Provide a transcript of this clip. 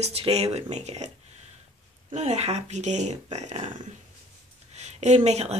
Today would make it not a happy day, but it would make it less.